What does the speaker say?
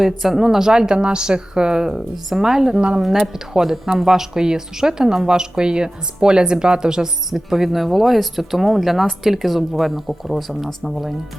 Ну, на жаль, для наших земель нам не підходить. Нам важко її сушити, нам важко її з поля зібрати вже з відповідною вологістю, тому для нас тільки зубовидна кукуруза в нас на Волині.